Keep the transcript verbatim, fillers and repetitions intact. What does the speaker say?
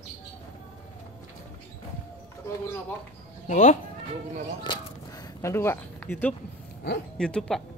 Napa? Aduh, Pak, YouTube. Hah? YouTube, Pak.